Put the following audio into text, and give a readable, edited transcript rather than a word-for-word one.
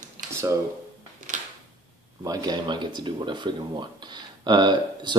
So, my game, I get to do what I friggin' want. So.